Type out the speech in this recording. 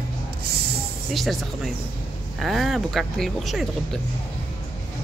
Hech narsa qilmaydi. Ha, bu kokteylga o'xshaydi xuddi.